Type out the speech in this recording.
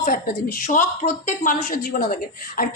একটা জিনিস, শখ প্রত্যেক মানুষের জীবনে থাকে। আর।